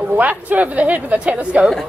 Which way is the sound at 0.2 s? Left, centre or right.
Right.